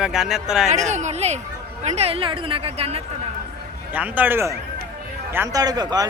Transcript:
గన్నెత్తరా ఆయన. అడుగు మళ్ళీ పండు వెళ్ళి అడుగు, నాకు గన్నెత్తదా. ఎంత అడుగు, ఎంత అడుగు కాల్.